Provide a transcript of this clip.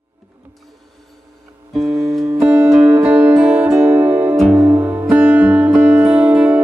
(no speech)